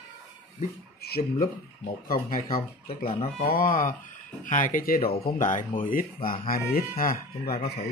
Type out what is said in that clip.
Big Zoom Loupe 1020, tức là nó có hai cái chế độ phóng đại 10x và 20x ha. Chúng ta có thể.